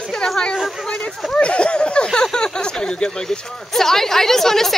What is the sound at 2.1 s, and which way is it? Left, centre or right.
A woman's voice, left.